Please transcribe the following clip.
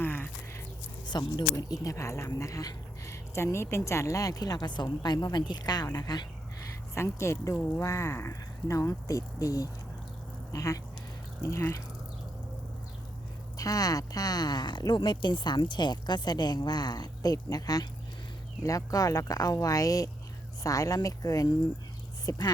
มา ส่องดูอินทผลัมนะคะ จันนี้เป็นจันแรกที่เราผสมไปเมื่อวันที่ 9 นะคะ สังเกตดูว่าน้องติดดี นะคะ นี่นะคะ ถ้า ลูกไม่เป็นสามแฉกก็แสดงว่าติดนะคะ แล้วก็เราก็เอาไว้สายละไม่เกิน 15